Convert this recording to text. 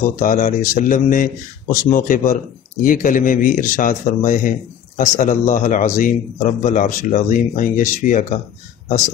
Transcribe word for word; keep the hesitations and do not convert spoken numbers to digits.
ताला अलैहि वसल्लम ने उस मौके पर ये कलिमे भी इरशाद फरमाए हैं, असअल अल्लाह अज़ीम रब्बल अर्शिल अज़ीम अन यशफ़ियका। अस।